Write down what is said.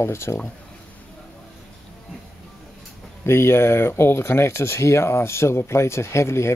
All the connectors here are silver plated, heavily,